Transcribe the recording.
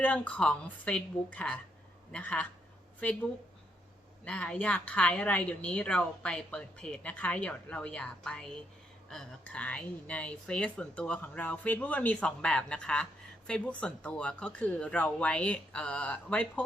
รื่องของ Facebook ค่ะนะคะ Facebook นะคะอยากขายอะไรเดี๋ยวนี้เราไปเปิดเพจนะคะเราอย่าไป ขายในเฟซส่วนตัวของเรา Facebook มันมี 2 แบบนะคะ Facebook ส่วนตัวก็คือเราไว้โพ